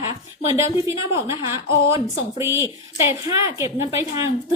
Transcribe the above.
เหมือนเดิมที่พี่นาบอกนะคะ โอนส่งฟรี แต่ถ้าเก็บเงินไปทาง